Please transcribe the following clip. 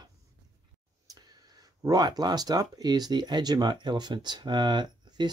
Right, last up is the Agema Elephant.